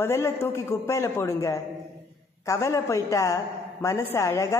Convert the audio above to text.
முதல்ல தூக்கி குப்பையில போடுங்க. கவலை போயிட்டா மனசு அழகா.